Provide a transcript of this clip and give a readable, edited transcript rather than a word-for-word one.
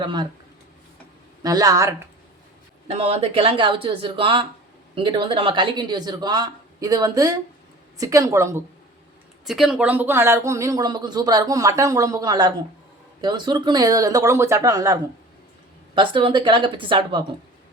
இருக்குது. நல்லா ஆறட்டும். நம்ம வந்து கிழங்கு அவிச்சு வச்சுருக்கோம். இங்கிட்டு வந்து நம்ம களி கிண்டி வச்சுருக்கோம். இது வந்து சிக்கன் குழம்பு. சிக்கன் குழம்புக்கும் நல்லாயிருக்கும், மீன் குழம்புக்கும் சூப்பராக இருக்கும், மட்டன் குழம்புக்கும் நல்லாயிருக்கும். இது வந்து சுருக்குன்னு எந்த குழம்பு சாப்பிட்டா நல்லாயிருக்கும். ஃபஸ்ட்டு வந்து கிழங்கை பிச்சு சாப்பிட்டு பார்ப்போம்.